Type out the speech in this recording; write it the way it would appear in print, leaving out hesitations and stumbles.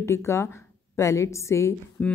टिका पैलेट से।